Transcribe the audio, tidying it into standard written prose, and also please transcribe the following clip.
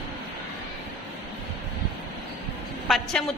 Pachamuthu.